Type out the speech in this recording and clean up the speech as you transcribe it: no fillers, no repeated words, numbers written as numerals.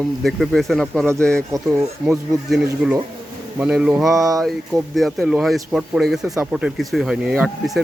দেখতে পেয়েছেন আপনারা যে কত মজবুত জিনিসগুলো, মানে লোহায় কোপ দেওয়াতে লোহা স্পট পড়ে গেছে, সাপোর্টের কিছুই হয়নি। এই 8 পিসের।